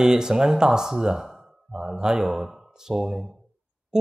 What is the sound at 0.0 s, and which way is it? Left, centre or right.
Speech, centre.